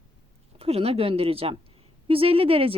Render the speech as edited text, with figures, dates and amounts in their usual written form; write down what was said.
Fırına göndereceğim. 150 derece.